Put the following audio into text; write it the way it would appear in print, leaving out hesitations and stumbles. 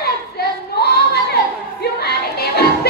Else, no one else. Humanity was.